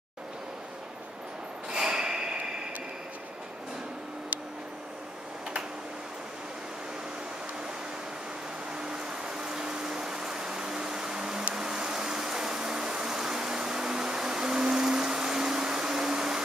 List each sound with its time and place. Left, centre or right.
1.7 s snort: centre
8.7 s a sound: right
11.5 s vehicle: centre